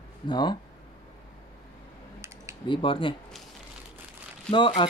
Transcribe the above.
No. Výborne. No a